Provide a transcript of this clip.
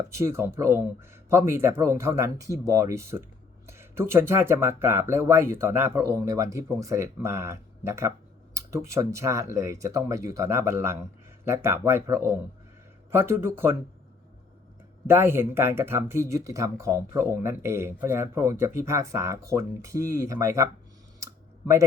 ชื่อของพระองค์ เพราะมีแต่พระองค์เท่านั้นที่บริสุทธิ์ ทุกชนชาติจะมากราบและไหว้อยู่ต่อหน้าพระองค์ในวันที่พระองค์เสด็จมานะครับ ทุกชนชาติเลยจะต้องมาอยู่ต่อหน้าบัลลังก์และกราบไหว้พระองค์ เพราะทุกๆคนได้เห็นการกระทำที่ยุติธรรมของพระองค์นั่นเอง เพราะฉะนั้นพระองค์จะพิพากษาคนที่ทำไมครับ ไม่ได้